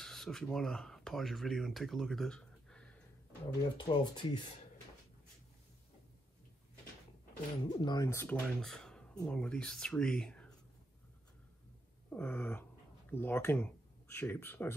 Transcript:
So if you want to pause your video and take a look at this, we have 12 teeth and 9 splines, along with these 3 locking shapes.